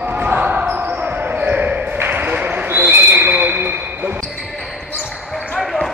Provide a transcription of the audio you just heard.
Najbardziej to do tego, że oni.